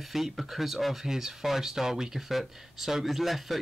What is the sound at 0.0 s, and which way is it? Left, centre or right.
Speech, centre.